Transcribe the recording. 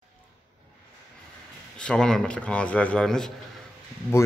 Salam hörmətli kanal izləyicilərimiz. Bu